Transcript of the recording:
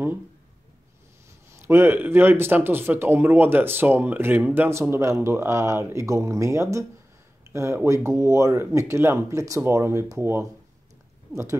Och vi har ju bestämt oss för ett område som rymden som de ändå är igång med. Och igår, mycket lämpligt, så var de ju på